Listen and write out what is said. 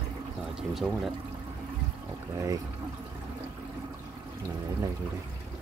Rồi chìm xuống rồi đó. Ok. Rồi đến đây đi đây.